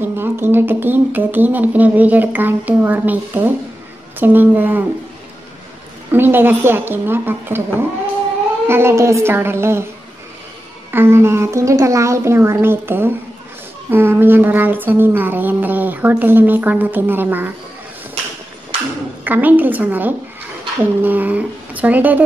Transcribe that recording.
പിന്നെ തിന്നിട്ട് തീന്ത് തീന്നിട്ട് പിന്നെ വീഡിയോ എടുക്കാണ്ട് ഓർമ്മയിട്ട് ചെന്നെങ്ക് മീന്റെ ഗസി ആക്കിന്നെ പത്തറുക്ക് നല്ല ടേസ്റ്റ് അവിടെ അങ്ങനെ തിന്നിട്ടെല്ലാം ആയാൽ പിന്നെ ഓർമ്മയിട്ട് മുഞ്ഞാണ്ട് ഒരാൾ ചെന്നിന്നാറ് ಎಂದರೆ ಹೋಟೆಲ್ ಮೇಕೊಂಡು ತಿನ್ನರೆ ಮಾ ಕಮೆಂಟಲ್ಲಿ ಚೊನ್ನರೆ. പിന്നെ ചൊല്ലത്.